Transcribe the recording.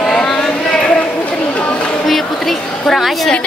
Kurang Putri. Oh iya Putri. Kurang Aisyah.